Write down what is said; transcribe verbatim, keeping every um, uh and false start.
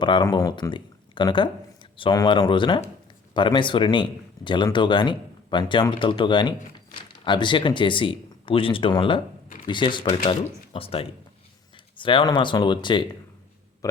ప్రారంభమవుతుంది. కనుక సోమవారం రోజున పరమేశ్వరుని జలంతో కానీ పంచామృతాలతో కానీ అభిషేకం చేసి పూజించడం వల్ల విశేష ఫలితాలు వస్తాయి. శ్రావణ మాసంలో వచ్చే.